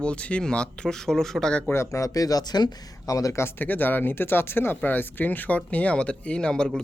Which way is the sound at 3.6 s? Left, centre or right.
Left.